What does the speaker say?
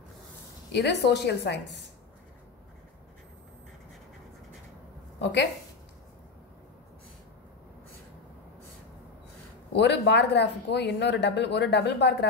இது social science. Okay, ஒரு பார் கிராஃபுக்கும் இன்னொரு டபுள் பார்.